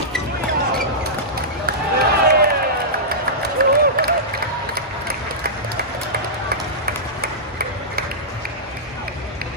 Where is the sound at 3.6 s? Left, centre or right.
Right.